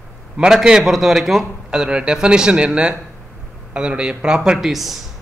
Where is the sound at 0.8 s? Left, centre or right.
Centre.